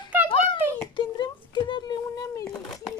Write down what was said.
¡Caliente! Ay, tendremos que darle una medicina.